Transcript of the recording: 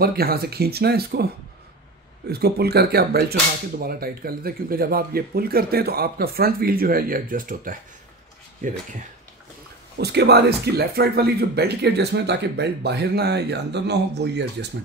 यहाँ से खींचना है इसको पुल करके आप बेल्ट चढ़ा के दोबारा टाइट कर लेते हैं, क्योंकि जब आप ये पुल करते हैं तो आपका फ्रंट व्हील जो है ये एडजस्ट होता है। ये देखें। उसके बाद इसकी लेफ्ट राइट वाली जो बेल्ट की एडजस्टमेंट, ताकि बेल्ट बाहर ना आए या अंदर ना हो, वो ये एडजस्टमेंट।